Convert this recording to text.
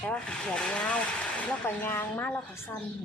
แต่ว่าแขนยาว ลาวก็ย่างมา ลาวก็สั่นห